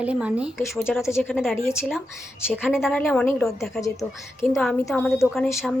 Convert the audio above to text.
মানে সোজা রথে যেখানে দাঁড়িয়েছিলাম সেখানে দাঁড়ালে অনেক রথ দেখা যেত, কিন্তু আমি তো আমাদের দোকানের সামনে।